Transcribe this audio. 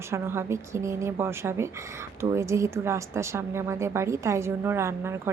বসানো হবে, কিনে এনে বসাবে। তো যেহেতু রাস্তার সামনে আমাদের বাড়ি, তাই জন্য রান্নার ঘরে।